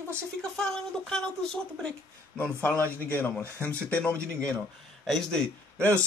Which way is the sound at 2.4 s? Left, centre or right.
Left.